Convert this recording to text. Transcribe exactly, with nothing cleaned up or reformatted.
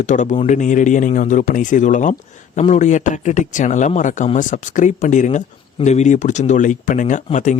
தொடர்பு கொண்டு நேரடியாக நீங்கள் வந்து விற்பனை செய்து கொள்ளலாம். நம்மளுடைய டிராக்டர்டெக் சேனலை மறக்காமல் சப்ஸ்கிரைப் பண்ணிடுங்க. இந்த வீடியோ பிடிச்சிருந்தோ லைக் பண்ணுங்கள். மற்ற.